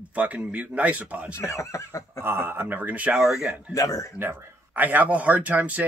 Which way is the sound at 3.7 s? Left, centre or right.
Left.